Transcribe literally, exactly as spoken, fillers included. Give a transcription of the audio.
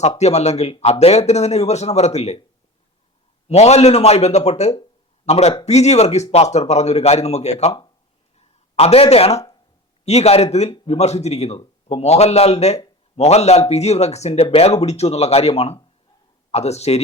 സത്യമല്ലെങ്കിൽ അദ്ദേഹത്തിന് തന്നെ വിമർശനം വരത്തില്ലേ? മോഹൻലാലുമായി ബന്ധപ്പെട്ട് നമ്മുടെ P G Varghese pastor പറഞ്ഞൊരു കാര്യം നമുക്ക് കേൾക്കാം. അദ്ദേഹത്തെയാണ് ഈ കാര്യത്തിൽ വിമർശിച്ചിരിക്കുന്നത്. അപ്പോൾ മോഹൻലാലിന്റെ മോഹൻലാൽ പി ജി വർഗീസിന്റെ ബാഗ് പിടിച്ചു എന്നുള്ള കാര്യമാണ്. അത് ശരി.